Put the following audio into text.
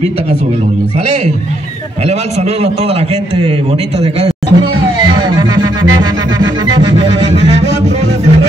Invitan a su velorio. ¿Sale? Ahí le va el saludo a toda la gente bonita de acá.